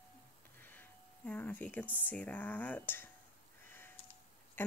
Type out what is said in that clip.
I don't know if you can see that. And